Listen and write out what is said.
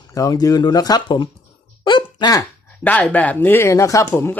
ลองยืนดูนะครับผม ปึ๊บนะได้แบบนี้เองนะครับผม